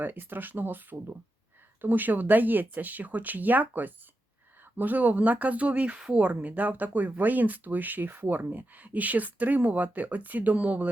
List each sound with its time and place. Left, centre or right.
0.0 s speech: right